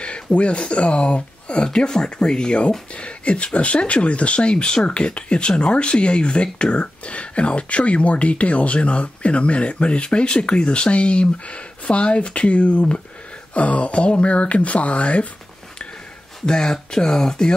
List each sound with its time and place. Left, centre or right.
0.0 s speech: left
16.4 s speech: centre